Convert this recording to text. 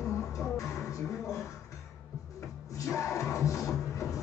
C'est bon, hein.